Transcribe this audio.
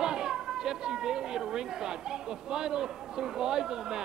Jeff G. Bailey at a ringside. The final survival match.